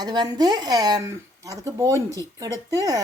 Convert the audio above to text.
அது வந்து அதுக்கு போஞ்சி எடுத்து.